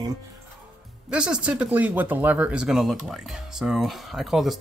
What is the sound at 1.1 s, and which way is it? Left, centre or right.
Speech, centre.